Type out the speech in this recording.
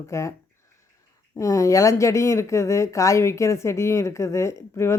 இருக்கேன். இளஞ்செடியும் இருக்குது, காய் வைக்கிற செடியும் இருக்குது. இப்படி.